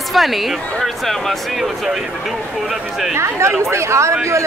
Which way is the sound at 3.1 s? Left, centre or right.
Right.